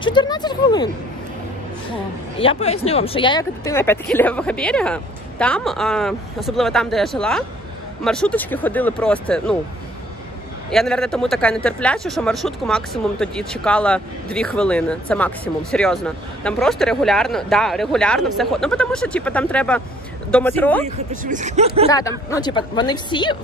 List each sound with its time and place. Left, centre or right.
0.0 s a woman's voice: centre
2.3 s a man's voice: centre
10.7 s a man's voice: centre
20.8 s speech: right
21.9 s a woman's voice: centre